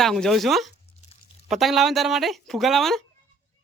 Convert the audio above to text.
હું જાઉં છું. હા, પતંગ લાવવાના તારા માટે, ફુગા લાવવાના.